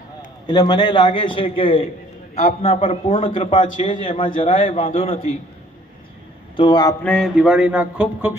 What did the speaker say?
એટલે મને લાગે છે કે આપના પર પૂર્ણ કૃપા છે જ, એમાં જરાય વાંધો નથી. તો આપને દિવાળીના ખૂબ ખૂબ.